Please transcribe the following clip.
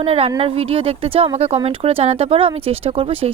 রান্নার ভিডিও দেখতে চাও আমাকে কমেন্ট করে জানাতে পারো, আমি চেষ্টা করবো সেই।